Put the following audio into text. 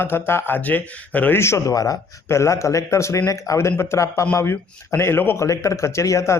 થતાં આજે રહીશો દ્વારા પહેલાં કલેક્ટરશ્રીને આવેદનપત્ર આપવામાં આવ્યું અને એ લોકો કલેક્ટર કચેરી હતા.